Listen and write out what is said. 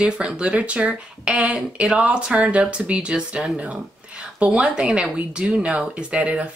Different literature, and it all turned up to be just unknown. But one thing that we do know is that it